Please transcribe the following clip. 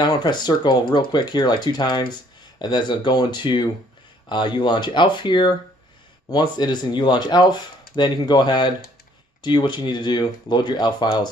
I'm gonna press circle real quick here, like 2 times, and then it's gonna go into uLaunchELF here. Once it is in uLaunchELF, then you can go ahead, do what you need to do, load your ELF files.